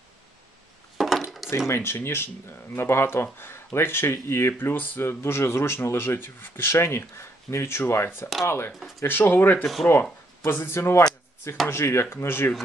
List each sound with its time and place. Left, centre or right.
0.9 s dishes: centre
1.7 s speech: left